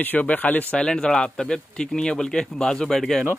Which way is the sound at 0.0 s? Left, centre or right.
Left.